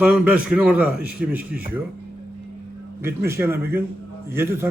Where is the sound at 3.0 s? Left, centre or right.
Centre.